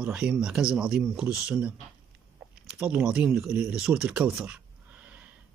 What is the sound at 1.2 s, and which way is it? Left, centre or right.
Speech, right.